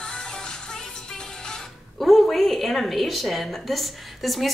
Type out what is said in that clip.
Ooh, wait, animation. This music.